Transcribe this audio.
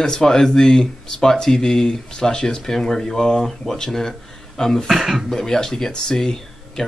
Next fight is the Spike TV / ESPN, wherever you are watching it. That we actually get to see.